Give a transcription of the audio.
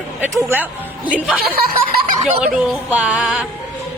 เอ้ยถูกแล้ว ลิ้นฟ้า โยดูฟ้า